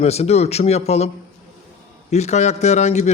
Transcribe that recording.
Düğmesinde ölçüm yapalım. İlk ayakta herhangi bir